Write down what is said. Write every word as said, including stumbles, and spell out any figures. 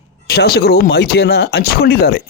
ಶಾಸಕರು ಮಾಹಿತಿಯನ್ನು ಹಂಚಿಕೊಂಡಿದ್ದಾರೆ.